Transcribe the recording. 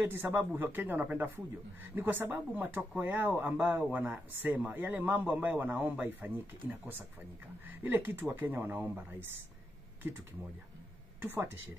Eti sababu Wakenya wanapenda fujo, ni kwa sababu matoko yao ambayo wanasema, yale mambo ambayo wanaomba ifanyike inakosa kufanyika. Ile kitu Wakenya wanaomba rais, kitu kimoja, tufuate sheria.